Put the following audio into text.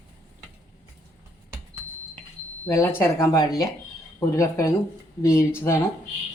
വെള്ളം ചേർക്കാൻ പാടില്ല. ഉരുളക്കിഴങ്ങ് വേവിച്ചതാണ്.